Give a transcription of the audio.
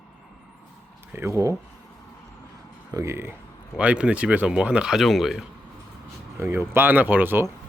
요거 여기 와이프네 집에서 뭐 하나 가져온 거예요. 여기 바 하나 걸어서.